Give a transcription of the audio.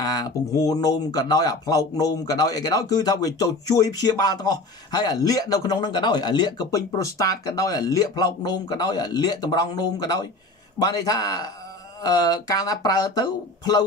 ពង្ហួរនោមក៏ដោយ អាផ្លោកនោមក៏ដោយ អីក៏ដោយ គឺថាវាទៅជួយព្យាបាលទាំងអស់ហើយ។ អាលាកនៅក្នុងហ្នឹងក៏ដោយ អាលាកក្រពេញប្រូស្តាតក៏ដោយ អាលាកផ្លោកនោមក៏ដោយ អាលាកតម្រង់នោមក៏ដោយ បានន័យថាកាលណាប្រើទៅផ្លូវ។